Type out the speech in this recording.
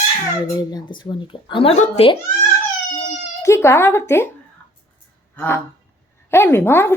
আমার করতে কি কয়, আমার করতে? হ্যাঁ। এ মেম, আমার।